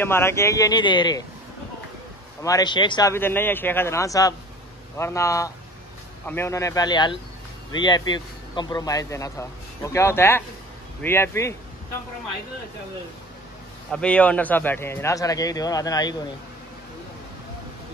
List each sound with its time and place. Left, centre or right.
0.0 s a man's voice: centre
2.4 s a man's voice: centre
13.9 s a man's voice: centre